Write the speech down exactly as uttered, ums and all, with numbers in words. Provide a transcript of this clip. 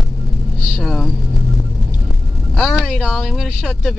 So, all right, Ollie, I'm gonna shut the